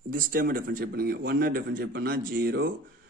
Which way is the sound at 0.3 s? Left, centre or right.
Right.